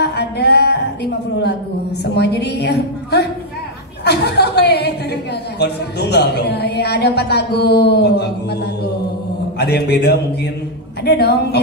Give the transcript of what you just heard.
Ada 50 lagu semua, jadi ya, hah? Oh, iya, enggak. Konsep tunggal dong. Ya, ada 4 lagu. 4 lagu. 4 lagu. Ada yang beda mungkin? Ada dong.